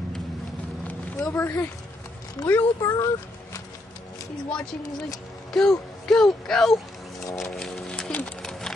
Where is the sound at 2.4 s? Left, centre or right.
Left.